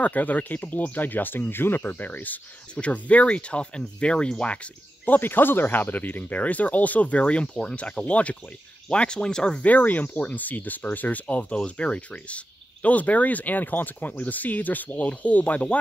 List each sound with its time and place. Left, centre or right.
0.0 s speech: left
5.0 s speech: left